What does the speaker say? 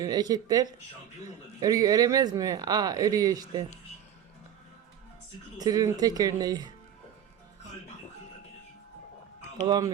Erkekler örgü öremez mi? Aa, örüyor işte. Türün tek örneği. Babam.